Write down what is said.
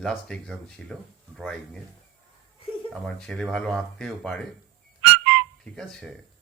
Last exam ছিল ড্রয়িংয়ের। আমার ছেলে ভালো আঁকতেও পারে, ঠিক আছে।